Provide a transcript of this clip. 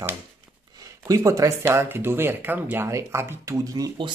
Qui potreste anche dover cambiare abitudini o